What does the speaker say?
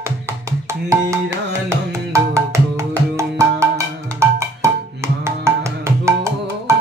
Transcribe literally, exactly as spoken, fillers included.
নিরানন্দ করুণা মা গো।